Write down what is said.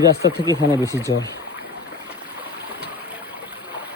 রাস্তা থেকে এখানে বেশি জল।